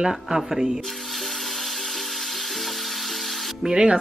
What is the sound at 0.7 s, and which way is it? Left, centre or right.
Music, centre.